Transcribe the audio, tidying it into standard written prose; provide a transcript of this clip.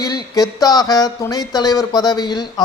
கெத்தாக துணைத் தலைவர் பதவியில்.